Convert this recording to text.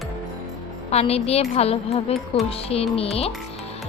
পানি দিয়ে ভালোভাবে কষিয়ে নিয়ে।